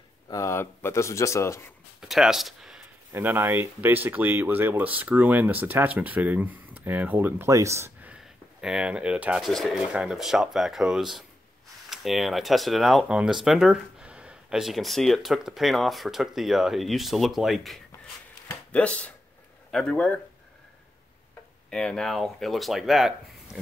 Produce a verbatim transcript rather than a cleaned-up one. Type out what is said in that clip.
Uh, but this was just a, a test. And then I basically was able to screw in this attachment fitting and hold it in place. And it attaches to any kind of shop vac hose. And I tested it out on this fender. As you can see, it took the paint off, or took the, uh, it used to look like this everywhere. And now it looks like that.